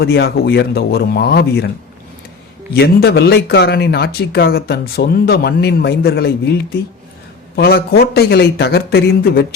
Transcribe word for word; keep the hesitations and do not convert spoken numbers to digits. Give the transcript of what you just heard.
தளபதியாக உயர்ந்த ஒரு மாவீரன். எந்த வெள்ளைக்காரனின் ஆட்சிக்காக தன் சொந்த மண்ணின் மைந்தர்களை வீழ்த்தி பல கோட்டைகளை தகர்த்தெறிந்து வெற்றி.